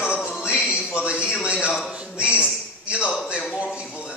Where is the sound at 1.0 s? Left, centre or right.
Right.